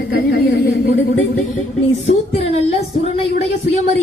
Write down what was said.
கல்வி அறிவை கொடுத்து நீ சூத்திரனல்ல சுரணையுடைய சுயமரி.